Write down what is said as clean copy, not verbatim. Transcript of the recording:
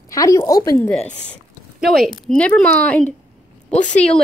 How do you open this? No, wait, never mind. We'll see you later.